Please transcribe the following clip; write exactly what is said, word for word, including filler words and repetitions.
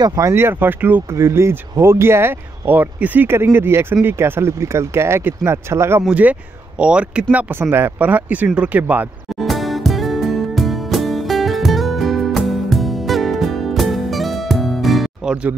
Finally यार first look release हो गया है और इसी करेंगे रिएक्शन कि कैसा लुक निकल के आया, कितना अच्छा लगा मुझे और कितना पसंद आया। पर हाँ, इस इंट्रो के बाद। और जो।